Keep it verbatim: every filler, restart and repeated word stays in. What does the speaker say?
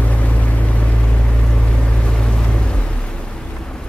(no speech)